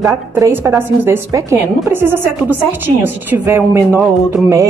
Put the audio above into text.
Dá 3 pedacinhos desse pequeno. Não precisa ser tudo certinho. Se tiver um menor, outro médio.